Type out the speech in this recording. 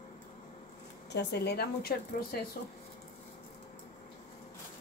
Se acelera mucho el proceso.